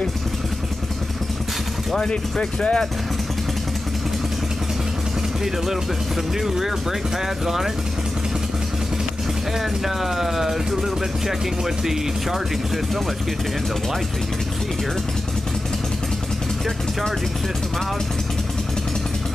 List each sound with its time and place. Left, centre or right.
2.0 s speech: centre
6.4 s speech: centre
9.8 s speech: centre